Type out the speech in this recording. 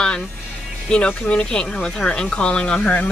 On, you know, communicating with her and calling on her and